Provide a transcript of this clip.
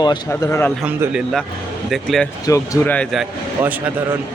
অসাধারণ, আলহামদুলিল্লাহ, দেখলে চোখ জুড়ায় যায়, অসাধারণ।